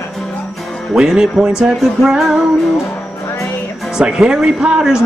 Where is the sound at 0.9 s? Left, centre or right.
Centre.